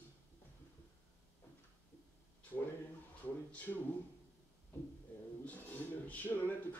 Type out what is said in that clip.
2022, and we chilling at the